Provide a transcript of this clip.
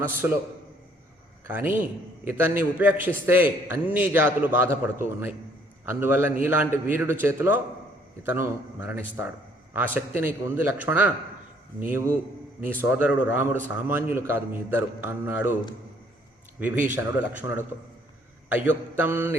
మనస్సులో. కానీ ఇతన్ని ఉపేక్షిస్తే అన్ని జాతులు బాధపడుతూ ఉన్నాయి. అందువల్ల నీలాంటి వీరుడు చేతిలో ఇతను మరణిస్తాడు. ఆ శక్తి నీకు ఉంది లక్ష్మణ. నీవు నీ సోదరుడు రాముడు సామాన్యులు కాదు మీ ఇద్దరు అన్నాడు విభీషణుడు లక్ష్మణుడితో. అయుక్తం.